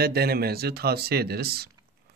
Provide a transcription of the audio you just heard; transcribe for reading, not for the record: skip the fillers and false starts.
Denemenizi tavsiye ederiz.